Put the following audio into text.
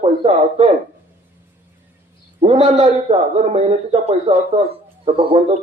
पैसा असल, इमानदारीचा जर मेहनतीचा पैसा असल तर भगवंत.